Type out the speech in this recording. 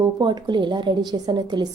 పోపు అటుకులు ఎలా రెడీ చేశానో తెలుసు.